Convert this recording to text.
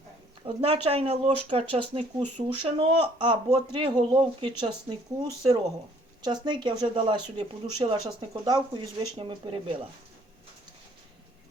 Одна чайна ложка часнику сушеного або 3 головки часнику сирого. Часник я вже дала сюди, подушила часникодавку і з вишнями перебила.